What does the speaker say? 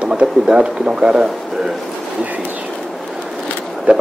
Toma até cuidado, porque ele é um cara difícil. Até.